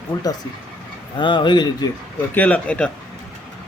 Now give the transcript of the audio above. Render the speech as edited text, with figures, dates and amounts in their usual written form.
উল্টাসি। হ্যাঁ, হয়ে গেছে। যে কে লাগ এটা।